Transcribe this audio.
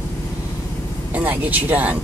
And that gets you done.